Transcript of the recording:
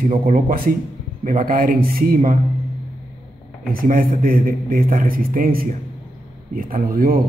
Si lo coloco así, me va a caer encima de esta resistencia. Y están los diodos.